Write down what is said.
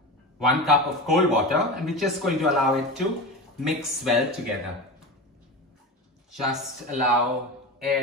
1 cup of cold water, and we're just going to allow it to mix well together. Just allow